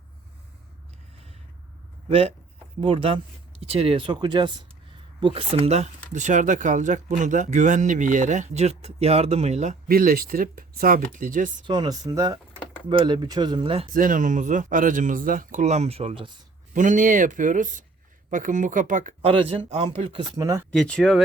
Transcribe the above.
Ve buradan içeriye sokacağız. Bu kısımda dışarıda kalacak. Bunu da güvenli bir yere cırt yardımıyla birleştirip sabitleyeceğiz. Sonrasında böyle bir çözümle xenonumuzu aracımızda kullanmış olacağız. Bunu niye yapıyoruz? Bakın, bu kapak aracın ampul kısmına geçiyor ve